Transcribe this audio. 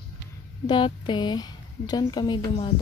Dati, dyan kami dumadaan.